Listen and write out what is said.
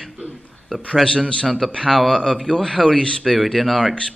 The presence and the power of your Holy Spirit in our experience.